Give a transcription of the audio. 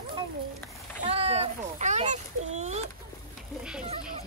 I want to see.